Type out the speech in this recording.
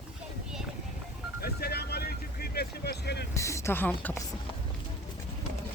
Esselamu Aleyküm kıymetli başkanım. Tahan kapısı.